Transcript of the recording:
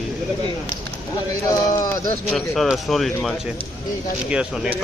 સરસ સોલિડ માલ છે, 1100.